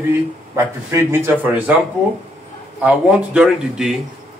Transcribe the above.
My prepaid meter, for example, I want during the day.